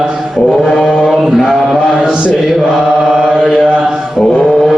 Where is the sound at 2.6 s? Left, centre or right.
Centre.